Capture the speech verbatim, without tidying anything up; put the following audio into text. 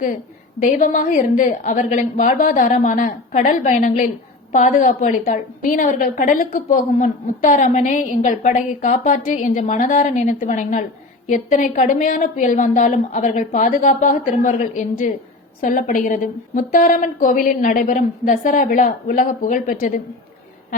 தெய்வமாக இருந்து அவர்களின் வாழ்வாதாரமான கடல் பயணங்களில் பாதுகாப்பு அளித்தாள். மீனவர்கள் கடலுக்கு போகும் முன் முத்தாரம்மனே எங்கள் படகை காப்பாற்று என்று மனதார நினைத்து வணங்கினால் எத்தனை கடுமையான புயல் வந்தாலும் அவர்கள் பாதுகாப்பாக திரும்புவார்கள் என்று சொல்லப்படுகிறது. முத்தாரம்மன் கோவிலில் நடைபெறும் தசரா விழா உலக புகழ் பெற்றது.